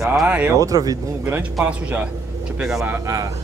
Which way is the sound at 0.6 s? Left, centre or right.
Right.